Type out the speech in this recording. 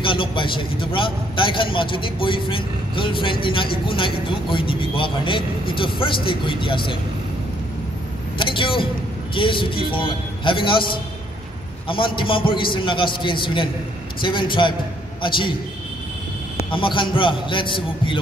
Log paise. Etu pra tai khan majo te boyfriend, girlfriend ena eku nai, etu koi dibi koa karne etu first te koi di ase. Thank you, KSUT, for having us. Aman Dimapur Eastern Naga Students Union, Seven Tribe, aji ama khan pra Late Subupi.